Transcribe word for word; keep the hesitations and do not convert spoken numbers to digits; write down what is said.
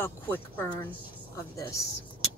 A quick burn of this.